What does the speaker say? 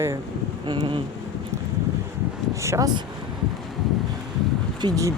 Сейчас підійду.